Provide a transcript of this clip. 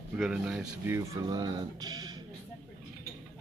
We got a nice view for lunch.